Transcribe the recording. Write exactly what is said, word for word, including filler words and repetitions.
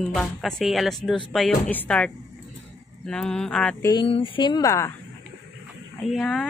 Kasi alas dos pa yung start ng ating simba. Ayan.